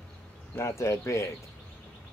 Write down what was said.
Not that big.